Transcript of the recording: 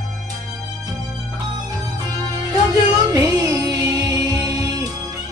Come to me.